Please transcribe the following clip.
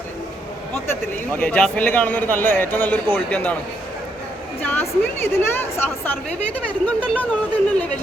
മൊത്തത്തിൽ. ഓക്കെ, ജാസ്മിനിൽ കാണുന്ന ഒരു ഏറ്റവും നല്ലൊരു ക്വാളിറ്റി എന്താണ്? ജാസ്മിൻ ഇതിനെ സർവൈവ് ചെയ്ത് വരുന്നുണ്ടല്ലോ എന്നുള്ളത് തന്നെയല്ലേ.